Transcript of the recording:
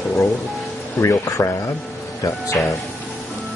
Real crab. That's